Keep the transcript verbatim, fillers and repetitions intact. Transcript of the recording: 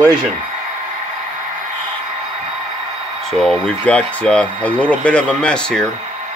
Collision. So we've got uh, a little bit of a mess here.